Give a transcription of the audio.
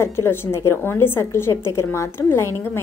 Circle వచ్చిన దగ్గర, only circle shape దగ్గర మాత్రం లైనింగ్.